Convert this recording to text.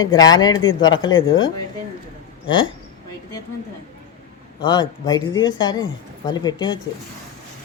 గ్రానైట్ది దొరకలేదు. బయటకు తీయ సరే, మళ్ళీ పెట్టేయచ్చు.